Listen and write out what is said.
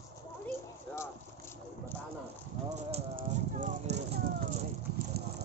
Yeah. Ay, Batana. Okay.